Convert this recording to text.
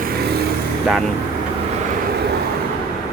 ดัน